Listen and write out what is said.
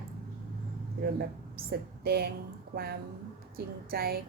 တီႈလူဝ်ႇแบบแสดงความจริงใจ